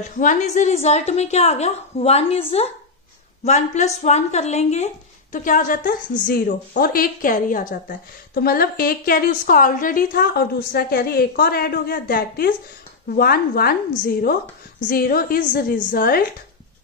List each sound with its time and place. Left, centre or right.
0.2 s a woman's voice: left
3.4 s a woman's voice: left
14.9 s a woman's voice: left